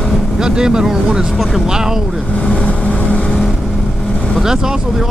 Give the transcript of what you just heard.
God damn, that R1 is fucking loud. But that's also the